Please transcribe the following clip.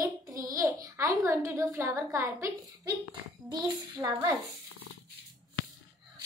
3A. I am going to do flower carpet with these flowers.